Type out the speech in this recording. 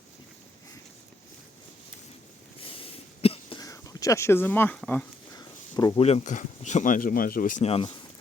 Хоча ще зима, а прогулянка вже майже весняна.